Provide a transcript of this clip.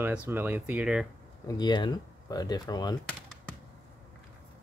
That's Vermilion Theater again, but a different one.